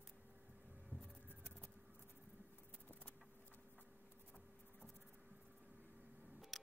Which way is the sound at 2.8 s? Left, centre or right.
Left.